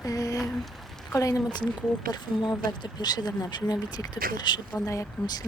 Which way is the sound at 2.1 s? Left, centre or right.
Left.